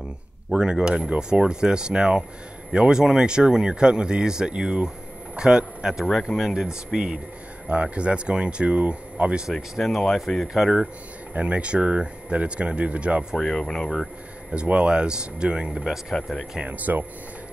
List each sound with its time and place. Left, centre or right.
0.5 s speech: centre
6.0 s speech: centre
7.6 s speech: right
9.8 s speech: centre
10.5 s speech: centre
11.3 s speech: right
13.4 s speech: centre
14.5 s speech: right
15.8 s speech: centre
16.5 s speech: right